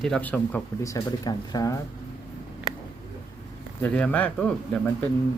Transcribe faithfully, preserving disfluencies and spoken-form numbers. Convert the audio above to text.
ที่รับชมขอบคุณที่ใช้บริการครับ อย่าเลียมากลูกเดี๋ยวมันเป็น